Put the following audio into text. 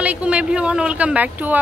আলাইকুম everyone, welcome back to.